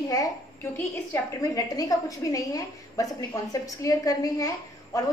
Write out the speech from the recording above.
है, क्योंकि इस चैप्टर में रटने का कुछ भी नहीं है, बस अपने कॉन्सेप्ट्स क्लियर करने हैं और वो।